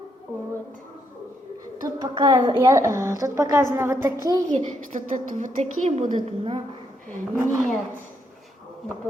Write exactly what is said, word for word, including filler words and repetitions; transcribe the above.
Вот. Тут, пока, я, э, тут показано вот такие, что тут вот такие будут, но нет. Не.